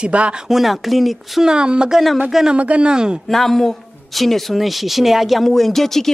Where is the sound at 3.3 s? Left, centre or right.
Centre.